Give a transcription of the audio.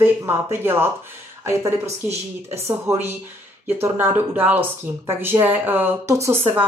Vy máte dělat a je tady prostě žít. Eso holí je tornádo událostí. Takže to, co se vám